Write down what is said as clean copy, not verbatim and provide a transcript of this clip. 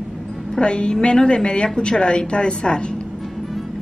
Por ahí menos de media cucharadita de sal.